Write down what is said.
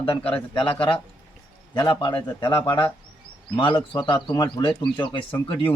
मतदान करायचं त्याला करा, ज्याला पाडायचं त्याला पाडा. मालक स्वतः तुम्हाला ठेवलंय, तुमच्यावर काही संकट येऊ.